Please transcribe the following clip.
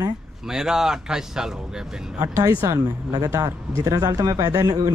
मेरा 28 साल हो गया पेंड्रा। 28 साल में लगातार, जितना साल तो मैं पैदा।